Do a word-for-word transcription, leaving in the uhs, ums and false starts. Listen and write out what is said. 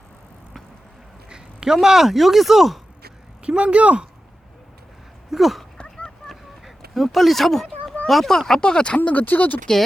겸아, 여기 있어. 김한겸, 이거 어, 빨리 잡어. 아빠 아빠가 잡는 거 찍어줄게.